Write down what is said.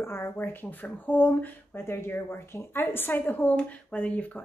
Are working from home, whether you're working outside the home, whether you've got